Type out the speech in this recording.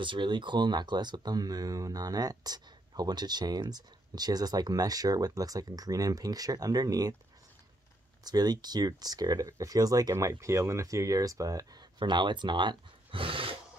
This really cool necklace with the moon on it, a whole bunch of chains. And she has this like mesh shirt with looks like a green and pink shirt underneath. It's really cute skirt. It feels like it might peel in a few years, but for now it's not.